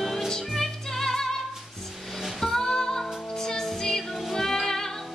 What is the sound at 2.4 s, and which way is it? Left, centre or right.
Music, centre.